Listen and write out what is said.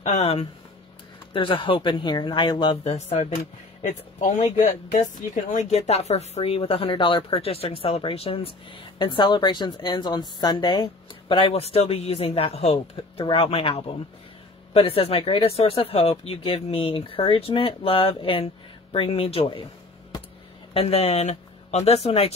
There's a hope in here, and I love this. So it's only good. This, you can only get that for free with a $100 purchase during Celebrations, and Celebrations ends on Sunday, but I will still be using that hope throughout my album. But it says, my greatest source of hope, you give me encouragement, love, and bring me joy. And then on this one, I